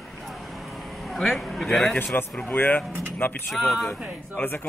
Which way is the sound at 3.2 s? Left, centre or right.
Left.